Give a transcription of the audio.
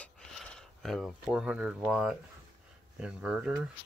I have a 400 watt inverter.